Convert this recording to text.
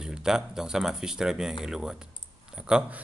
Résultat, donc ça m'affiche très bien Hello World. D'accord?